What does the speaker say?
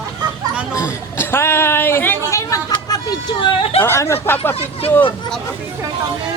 Hi! Hindi kayo magpapapicture. Ah, ano, magpapapicture? Papapicture kami.